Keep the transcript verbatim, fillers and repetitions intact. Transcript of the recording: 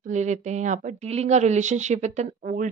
तो ले लेते हैं यहाँ पर dealing a relationship with an old.